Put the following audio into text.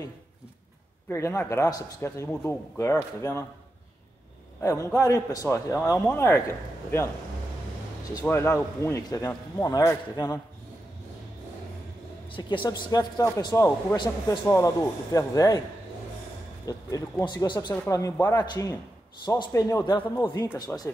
Perdendo a graça, a bicicleta já mudou o garfo, tá vendo? É um garimpo, pessoal, é um Monark, tá vendo? Vocês vão olhar o punho aqui, tá vendo? Tudo Monark, tá vendo? Isso aqui é essa bicicleta que tá, pessoal, conversando com o pessoal lá do Ferro Velho, ele conseguiu essa bicicleta pra mim baratinho. Só os pneus dela tá novinho, pessoal. Você